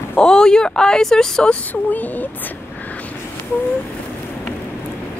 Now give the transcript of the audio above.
Oh, your eyes are so sweet.